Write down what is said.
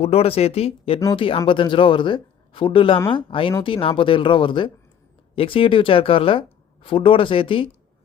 ஃபுட்டோடு சேர்த்தி 855 ரூபா வருது. ஃபுட்டு இல்லாமல் 547 ரூபா வருது. எக்ஸிக்யூட்டிவ் சேர் காரில் ஃபுட்டோடு சேர்த்தி.